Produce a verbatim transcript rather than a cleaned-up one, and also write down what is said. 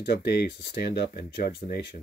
Of Days to stand up and judge the nations.